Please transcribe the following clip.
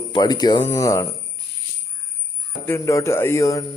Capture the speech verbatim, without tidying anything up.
പഠിക്കാവുന്നതാണ്. Cartoon dot I O.